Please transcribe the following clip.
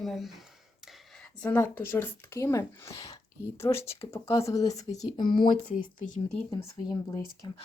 Занадто жорсткими і трошечки показували свої емоції своїм рідним, своїм близьким.